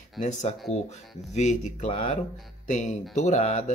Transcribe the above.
Nessa cor verde claro, tem dourada.